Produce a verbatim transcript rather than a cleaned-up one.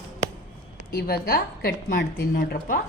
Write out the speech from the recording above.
ಇವಾಗ ಕಟ್ ಮಾಡ್ತೀನಿ ನೋಡ್ರಪ್ಪ.